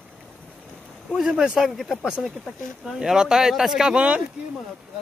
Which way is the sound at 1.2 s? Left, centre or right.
Centre.